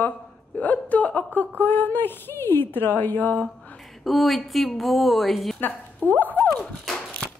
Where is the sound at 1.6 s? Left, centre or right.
Left.